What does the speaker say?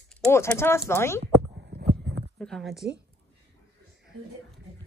오, 잘 참았어. 우리 강아지.